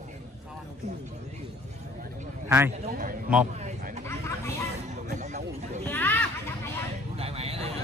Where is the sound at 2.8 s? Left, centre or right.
Right.